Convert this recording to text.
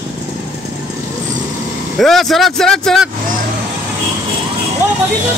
ए सरक सरक सरक.